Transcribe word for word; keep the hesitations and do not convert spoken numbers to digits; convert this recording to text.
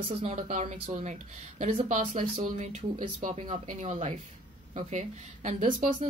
This is not a karmic soulmate. There is a past life soulmate who is popping up in your life. Okay, and this person